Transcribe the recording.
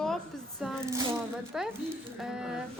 Щоб замовити,